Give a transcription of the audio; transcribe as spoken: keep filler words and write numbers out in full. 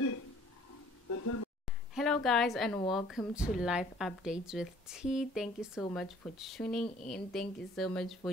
Hello guys, and welcome to Life Updates with T. Thank you so much for tuning in. Thank you so much for